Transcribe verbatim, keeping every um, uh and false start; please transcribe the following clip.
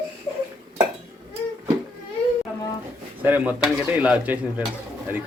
సరే, మొత్తానికైతే ఇలా వచ్చేసింది ఫ్రెండ్స్ అది.